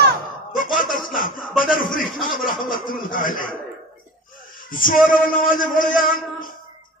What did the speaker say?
তো কত আসলাম বদরপুরি সাহেব রহমতুল্লাহ আলাইহি। জোহরর নামাজে পড়িয়া।